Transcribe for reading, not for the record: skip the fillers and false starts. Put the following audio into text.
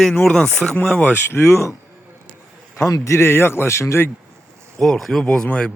Oradan sıkmaya başlıyor. Tam direğe yaklaşınca korkuyor, bozmaya.